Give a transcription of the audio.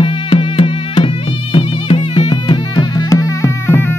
(no speech)